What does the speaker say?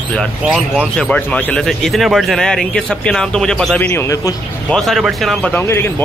तो यार कौन कौन से बर्ड्स माशाल्लाह से इतने बर्ड्स हैं ना यार, इनके सबके नाम तो मुझे पता भी नहीं होंगे, कुछ बहुत सारे बर्ड्स के नाम पता होंगे लेकिन।